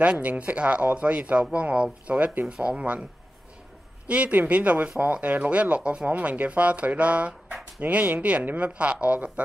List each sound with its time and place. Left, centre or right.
0.0 s speech: right
4.1 s speech: right